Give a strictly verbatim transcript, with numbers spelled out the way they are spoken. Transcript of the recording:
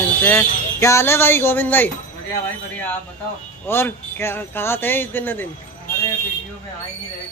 मिलते हैं। क्या हाल है भाई गोविंद भाई? बढ़िया भाई बढ़िया, आप बताओ। और क्या कहाँ थे इस दिन दिन? अरे वीडियो में आ ही नहीं रहे।